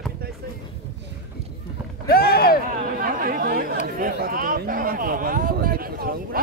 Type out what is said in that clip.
Foi falta também, não marcou agora. Não foi, ele foi.